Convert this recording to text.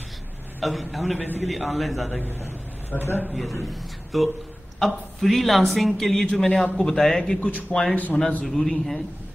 अभी हमने basically online ज़्यादा किया था। अच्छा। यस। तो अब फ्रीलांसिंग के लिए जो मैंने आपको बताया कि कुछ पॉइंट्स होना ज़रूरी हैं।